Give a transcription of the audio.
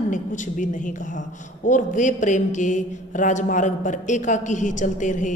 ने कुछ भी नहीं कहा और वे प्रेम के राजमार्ग पर एकाकी ही चलते रहे।